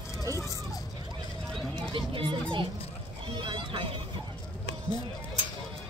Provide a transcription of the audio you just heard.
8. We've been here since 8. We are tired.